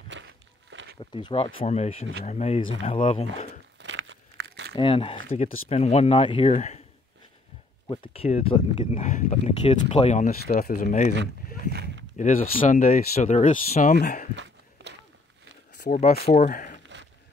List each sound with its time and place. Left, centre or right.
0.1 s walk: right
1.1 s speech: left
3.8 s crumpling: right
4.7 s speech: left
7.9 s speech: left
8.9 s speech: left
11.7 s a sound: right
12.2 s speech: left
14.3 s a sound: right
15.8 s speech: left